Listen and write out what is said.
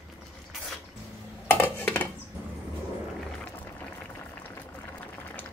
(no speech)